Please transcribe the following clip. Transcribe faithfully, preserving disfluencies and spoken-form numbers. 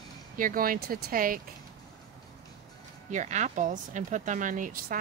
You're going to take your apples and put them on each side.